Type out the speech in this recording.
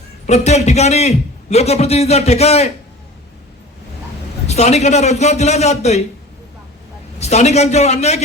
प्रत्येक ठिकाणी लोकप्रतिनिधीचा ठेका आहे. स्थानिकांना रोजगार दिला जात नाही, स्थानिकांच्यावर अन्याय.